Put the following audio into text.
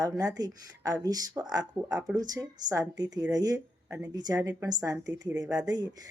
ભાવનાથી આ વિશ્વ આખું આપણું છે, શાંતિથી રહીએ અને બીજાને પણ શાંતિથી રહેવા દઈએ.